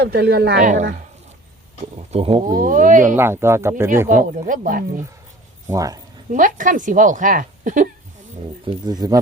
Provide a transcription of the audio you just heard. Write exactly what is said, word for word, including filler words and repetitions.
ริ่มจะเลือนลางแล้วนะ ตัวหกนี่เลื่อนล่างแต่ว่าก็เป็นเลขหก เด้อบาดนี้ ว้าย หมดคำสิเว้าค่ะ เออจะจะสิมา